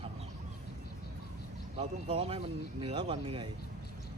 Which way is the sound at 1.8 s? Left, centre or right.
Right.